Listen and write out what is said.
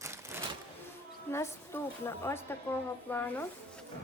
Наступна ось такого плану.